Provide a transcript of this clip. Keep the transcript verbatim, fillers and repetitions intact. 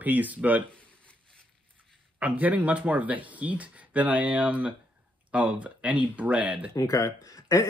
Piece, but I'm getting much more of the heat than I am of any bread. Okay. And,